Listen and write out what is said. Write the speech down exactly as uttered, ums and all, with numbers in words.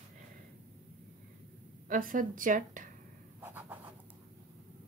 Asad Jatt.